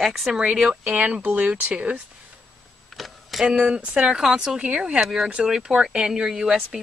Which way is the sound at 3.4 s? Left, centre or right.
Right.